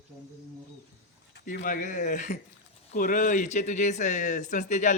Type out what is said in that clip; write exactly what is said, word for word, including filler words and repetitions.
ती माग कोर हिचे तुझे स- संस्थेचे.